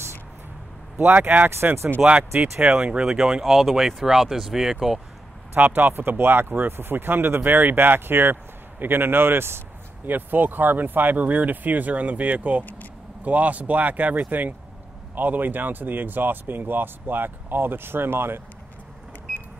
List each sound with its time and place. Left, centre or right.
0.9 s speech: right
2.0 s speech: centre
2.6 s speech: right
3.1 s speech: centre
5.6 s speech: right
10.0 s speech: right